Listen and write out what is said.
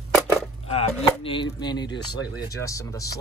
You may need to slightly adjust some of the